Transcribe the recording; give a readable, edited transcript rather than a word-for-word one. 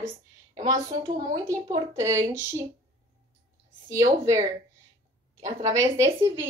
É um assunto muito importante. Se eu ver através desse vídeo